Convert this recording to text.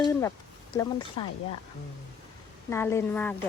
ลื่นแบบแล้วมันใสอะ น่าเล่นมากเดี๋ยว